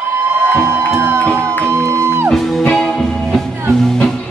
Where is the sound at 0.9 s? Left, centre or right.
Right.